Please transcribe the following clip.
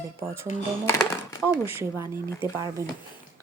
পছন্দ মতো অবশ্যই বানিয়ে নিতে পারবেন।